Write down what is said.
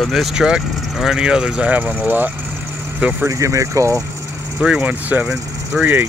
On this truck or any others I have on the lot, feel free to give me a call, 317-382.